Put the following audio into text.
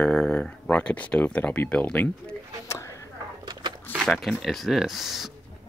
Rocket stove that I'll be building. Second is this.